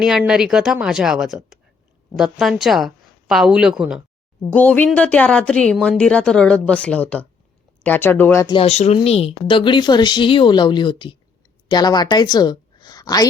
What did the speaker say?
आणणारी कथा माझ्या आवाजात. दत्तांच्या पाऊल खुणा. गोविंद त्या रात्री मंदिरात रडत बसला होता. त्याच्या डोळ्यातल्या अश्रूंनी दगडी फरशीही ओलावली होती. त्याला वाटायचं, आई.